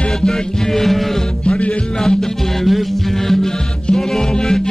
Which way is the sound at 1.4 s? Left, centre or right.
Left.